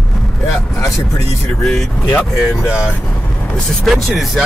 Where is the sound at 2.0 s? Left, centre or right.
Left.